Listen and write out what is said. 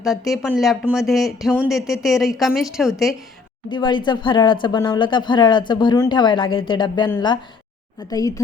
आता ते पण लॅपटमध्ये ठेवून देते, ते रिकामेच ठेवते. दिवाळीचं फराळाचं बनवलं का फराळाचं भरून ठेवायला लागेल ते डब्यांना. आता इथं.